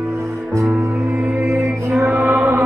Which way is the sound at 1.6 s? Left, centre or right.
Right.